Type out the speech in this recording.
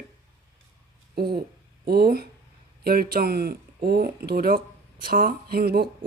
5, 5 열정 5 노력 4 행복.